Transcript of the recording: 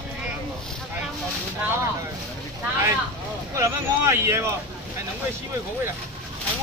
来，过来要五仔鱼的无？来，两尾、四尾、五尾啦。